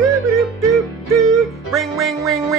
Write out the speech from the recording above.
Ring, ring, ring, ring.